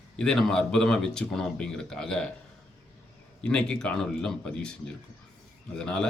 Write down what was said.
இதை நம்ம அற்புதமாக வச்சுக்கணும் அப்படிங்கிறதுக்காக இன்றைக்கி காணொலியில் நம்ம பதிவு செஞ்சுருக்கோம். அதனால்.